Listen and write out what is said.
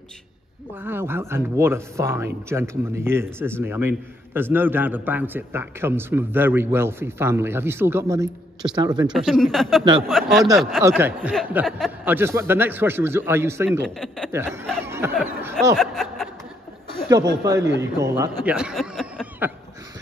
Wow, and what a fine gentleman he is, isn't he? I mean, there's no doubt about it, that comes from a very wealthy family. Have you still got money? Just out of interest? No. No. Oh, no. Okay. No. The next question was, are you single? Yeah. Oh, double failure, you call that. Yeah.